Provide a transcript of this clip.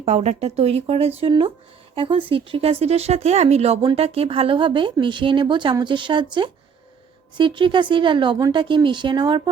পাউডারটা তৈরি করার জন্য। এখন সিট্রিক অ্যাসিডের সাথে আমি লবণটাকে ভালোভাবে মিশিয়ে নেব চামচের সাহায্যে। সিট্রিক অ্যাসিড আর লবণটাকে মিশিয়ে নেওয়ার পর।